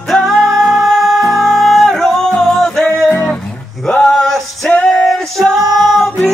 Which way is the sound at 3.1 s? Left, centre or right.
Left.